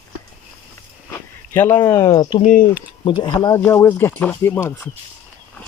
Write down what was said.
ह्याला तुम्ही म्हणजे ह्याला ज्या वेळेस घेतलेला हे मागचं.